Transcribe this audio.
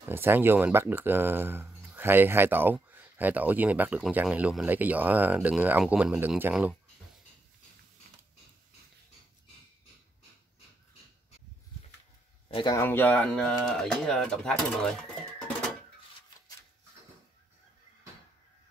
Sáng vô mình bắt được hai tổ chứ mình bắt được con chăn này luôn. Mình lấy cái vỏ đựng ong của mình đựng chăn luôn. Đây, căn ong do anh ở dưới Đồng Tháp nha mọi người.